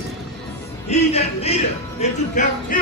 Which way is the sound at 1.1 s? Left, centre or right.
Centre.